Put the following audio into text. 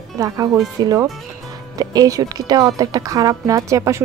রাখা হয়েছিল। তো এই শুটকিটা অত একটা খারাপ না, চেপা।